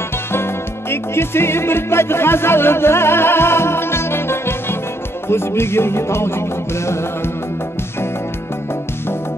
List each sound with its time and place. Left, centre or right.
0.3 s music: left